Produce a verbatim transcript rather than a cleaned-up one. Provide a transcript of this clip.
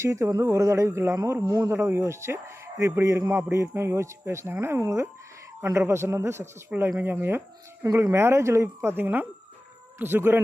விஷயத்தை வந்து ஒரு தடவைக்கு இல்லாமல் ஒரு மூணு தடவை யோசித்து இது இப்படி இருக்குமா அப்படி இருக்குமா யோசித்து பேசினாங்கன்னா இவங்களுக்கு ஹண்ட்ரட் பர்சன்ட் வந்து சக்ஸஸ்ஃபுல்லாக அமையும். இவங்களுக்கு மேரேஜ் லைஃப் பார்த்திங்கன்னா சுக்கிரன்.